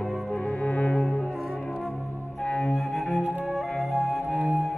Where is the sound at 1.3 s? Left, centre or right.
Centre.